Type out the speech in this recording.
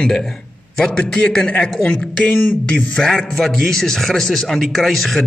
Wat beteken ek ontken die werk wat Jesus Christus aan die kruis gedoen.